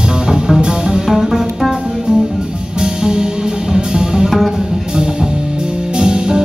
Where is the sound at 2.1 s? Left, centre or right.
Right.